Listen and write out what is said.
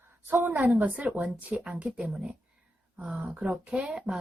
소문나는 것을 원치 않기 때문에 그렇게.